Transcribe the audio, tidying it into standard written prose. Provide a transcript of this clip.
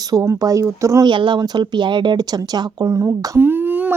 ಸೋಂಪು ಇವತ್ರೂ ಎಲ್ಲ ಒಂದು ಸ್ವಲ್ಪ ಎರಡೆರಡು ಚಮಚ ಹಾಕ್ಕೊಳ್ಳೋಣ. ಘಮ್.